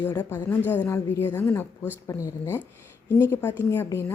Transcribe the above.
15வது நாள் வீடியோ தாங்க நான் போஸ்ட் பண்ணியிருந்தேன். இன்றைக்கி பார்த்தீங்க அப்படின்னா.